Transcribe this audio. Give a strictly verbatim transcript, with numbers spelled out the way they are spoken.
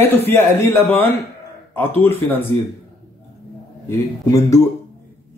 فيها قليل لبن، على طول فينا نزيد ومندوق.